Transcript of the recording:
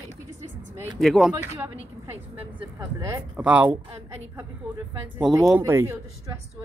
If you just listen to me. Yeah, go on. If I do have any complaints from members of the public about any public order offences, well, there won't be. Feel distressed or